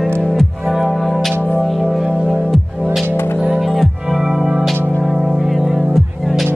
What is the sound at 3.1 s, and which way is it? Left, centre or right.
Music, left.